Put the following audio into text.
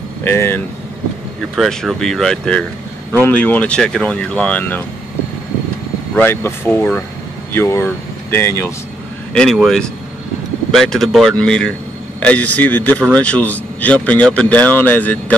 And your pressure will be right there. Normally you want to check it on your line though, right before your Daniels. Anyways, back to the Barton meter. As you see, the differential's jumping up and down as it